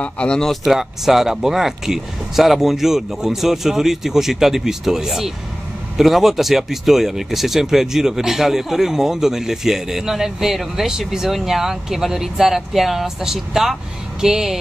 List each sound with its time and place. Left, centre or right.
0.0 s speech: centre
0.5 s speech: centre